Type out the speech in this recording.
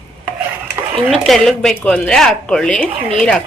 ಇನ್ನು ತೆಳ್ಳಗೆ ಬೇಕು ಅಂದರೆ ಹಾಕ್ಕೊಳ್ಳಿ, ನೀರು.